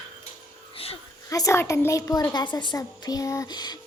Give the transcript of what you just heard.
असं वाटन लई पोरगा असं सभ्य.